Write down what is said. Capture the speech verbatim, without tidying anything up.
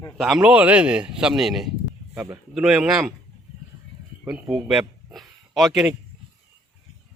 สามโลเลยนี่ซ้ำนี่นี่ครับตัวหน่วยงามๆเพิ่นปลูกแบบ ออร์แกนิก